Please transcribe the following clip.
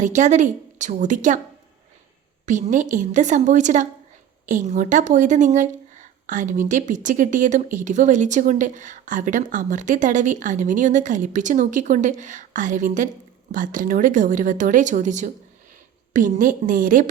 മറിക്കാതടി, ചോദിക്കാം. പിന്നെ എന്ത് സംഭവിച്ചടാ? എങ്ങോട്ടാ പോയത് നിങ്ങൾ? അനുവിന്റെ പിച്ച് കിട്ടിയതും എരിവ് വലിച്ചുകൊണ്ട് അവിടം അമർത്തി തടവി അനുവിനെ ഒന്ന് കലിപ്പിച്ചു നോക്കിക്കൊണ്ട് അരവിന്ദൻ ഭദ്രനോട് ഗൗരവത്തോടെ ചോദിച്ചു. പിന്നെ നേരെ